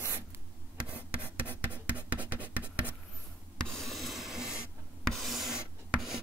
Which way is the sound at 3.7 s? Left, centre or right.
Centre.